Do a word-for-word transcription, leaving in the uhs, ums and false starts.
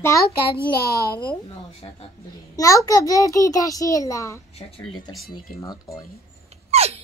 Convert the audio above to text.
No, Gabriel. No, shut up, Brie. No, Gabriel, Tita Sheila. Shut your little sneaky mouth, oy.